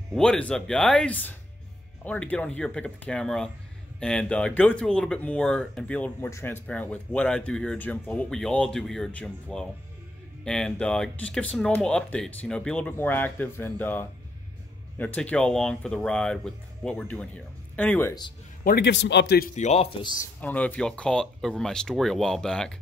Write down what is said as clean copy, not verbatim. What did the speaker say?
What is up, guys? I wanted to get on here, pick up the camera, and go through a little bit more and be a little bit more transparent with what I do here at GymFlo, what we all do here at GymFlo, and just give some normal updates, you know, be a little bit more active and you know, take you all along for the ride with what we're doing here. Anyways, wanted to give some updates with the office. I don't know if y'all caught over my story a while back.